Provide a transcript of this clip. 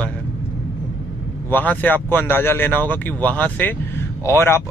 है। वहाँ से आपको अंदाज़ा लेना होगा कि वहाँ से और आप।